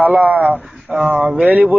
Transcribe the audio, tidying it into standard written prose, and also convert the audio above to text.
చాలా వేల్యుబుల్.